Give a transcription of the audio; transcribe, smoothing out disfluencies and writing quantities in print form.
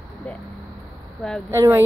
Wow. Anyway.